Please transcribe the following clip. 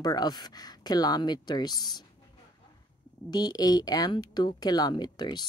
Of kilometers. DAM to kilometers.